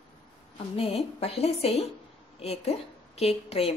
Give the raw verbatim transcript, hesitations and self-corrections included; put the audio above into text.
हमने पहले से ही एक केक ट्रे।